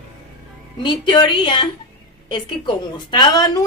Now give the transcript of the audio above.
Mi teoría es que como estaba nueva,